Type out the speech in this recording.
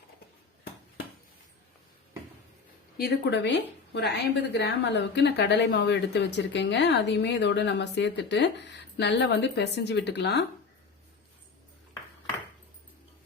இது கூடவே ஒரு 50 கிராம் அளவுக்கு நான் கடலை மாவு எடுத்து வச்சிருக்கேங்க. அதையுமே இதோட நம்ம சேர்த்துட்டு நல்லா வந்து பிசைஞ்சு விட்டுக்கலாம்.